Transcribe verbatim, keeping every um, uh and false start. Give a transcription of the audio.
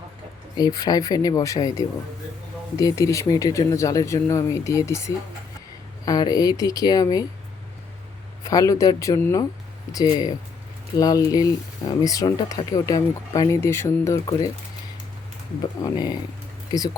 এই ফ্রাই প্যানে বসায় দেব। দিয়ে তিরিশ মিনিটের জন্য জালের জন্য আমি দিয়ে দিছি। আর এই দিকে আমি ফালুদার জন্য যে লাল নীল মিশ্রণটা থাকে ওটা আমি পানি দিয়ে সুন্দর করে মানে কিছু।